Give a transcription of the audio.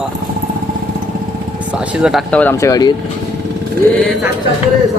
600 टाकतावत आमच्या गाडीत.